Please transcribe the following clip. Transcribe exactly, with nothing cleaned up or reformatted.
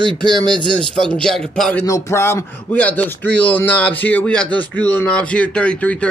Three pyramids in his fucking jacket pocket, no problem. We got those three little knobs here. We got those three little knobs here, thirty-three, thirty.